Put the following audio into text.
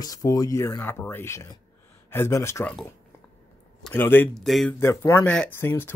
Full year in operation has been a struggle. You know, their format seems to